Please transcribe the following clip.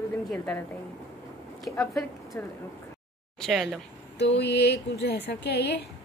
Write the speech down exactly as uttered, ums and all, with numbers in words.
दिन खेलता रहता है ये। अब फिर चल रुक। चलो। तो ये कुछ ऐसा क्या है ये?